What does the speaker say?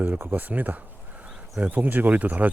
될 것 같습니다. 예, 봉지걸이도 달아.